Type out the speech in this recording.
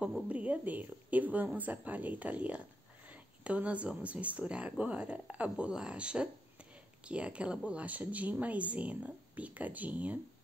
Como brigadeiro. E vamos à palha italiana. Então, nós vamos misturar agora a bolacha, que é aquela bolacha de maisena picadinha.